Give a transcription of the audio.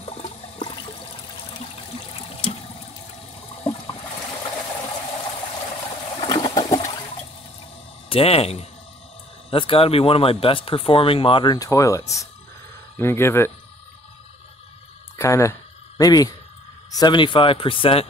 Dang, that's got to be one of my best performing modern toilets. I'm going to give it kind of maybe 75%